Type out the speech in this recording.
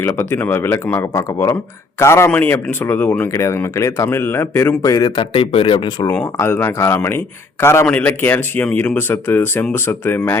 பற்றி நம்ம விளக்கமாக பார்க்க போகிறோம். காராமணி அப்படின்னு சொல்கிறது ஒன்றும் கிடையாது மக்களே. தமிழில் பெரும்பயிறு, தட்டைப்பயிறு அப்படின்னு சொல்லுவோம். அதுதான் காராமணி. காராமணியில் கால்சியம், இரும்பு சத்து, செம்பு சத்து,